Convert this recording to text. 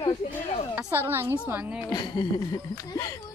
Asar nangis mana?